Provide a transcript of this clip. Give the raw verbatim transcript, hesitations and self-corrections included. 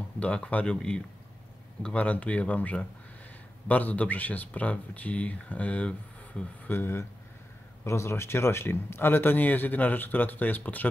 Do akwarium i gwarantuję Wam, że bardzo dobrze się sprawdzi w, w rozroście roślin. Ale to nie jest jedyna rzecz, która tutaj jest potrzebna.